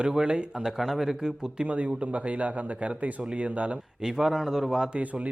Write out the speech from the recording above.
ஒருவேளை அந்த கணவருக்கு புத்திமதியூட்டும் வகையிலாக அந்த கருத்தை சொல்லியிருந்தாலும் இவ்வாறானதொரு வார்த்தையை சொல்லி